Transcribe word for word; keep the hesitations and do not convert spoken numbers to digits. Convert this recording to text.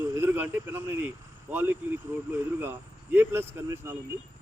ఎదురుగా, అంటే పిన్నమనేని పాలిక్లినిక్ రోడ్లో ఎదురుగా ఏ plus convention hall ఉంది.